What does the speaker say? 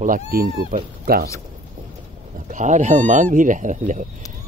थोड़ा टीन के ऊपर का खा रहे हो, मांग भी रहे हो।